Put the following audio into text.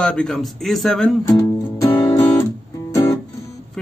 Becomes A7.